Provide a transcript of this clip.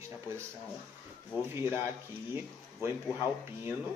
Na posição. Vou virar aqui, vou empurrar o pino.